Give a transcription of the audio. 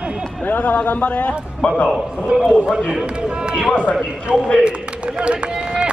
長川頑張れ。バッター背番号30、岩崎恭平。